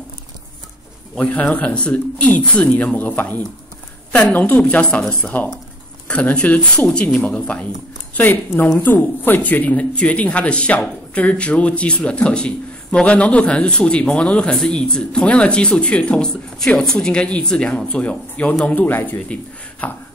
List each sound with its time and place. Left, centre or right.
1.1 s speech: centre